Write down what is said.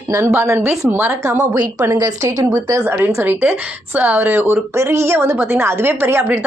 நண்பா நண்பீஸ் மறக்காம வெயிட் பண்ணுங்க, stay tune with us அப்படின்னு சொல்லிட்டு. ஸோ அவர் ஒரு பெரிய வந்து பார்த்தீங்கன்னா அதுவே பெரிய அப்டேட்.